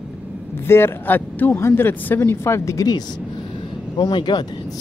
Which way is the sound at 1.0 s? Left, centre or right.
Left.